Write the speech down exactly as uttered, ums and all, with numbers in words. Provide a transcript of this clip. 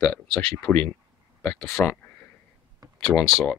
that. It was actually put in back to front to one side.